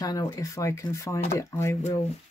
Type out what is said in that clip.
Channel. If I can find it, I will.